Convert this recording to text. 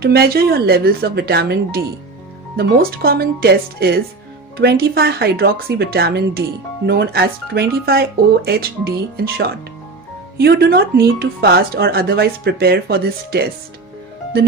To measure your levels of vitamin D. The most common test is 25-hydroxyvitamin D, known as 25-OHD in short. You do not need to fast or otherwise prepare for this test. The